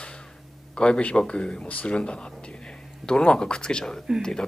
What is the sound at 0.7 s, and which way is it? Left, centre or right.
Speech, left.